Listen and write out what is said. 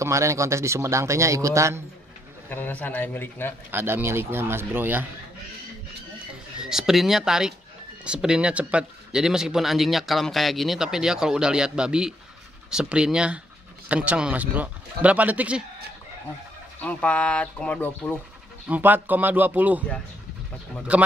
Kemarin kontes di Sumedang tehnya ikutan. Karena aya milikna. Ada miliknya Mas Bro ya. Sprintnya tarik, sprintnya cepat. Jadi meskipun anjingnya kalem kayak gini, tapi dia kalau udah lihat babi, sprintnya kenceng Mas Bro. Berapa detik sih? 4,20. 4,20. Ya, 4,20.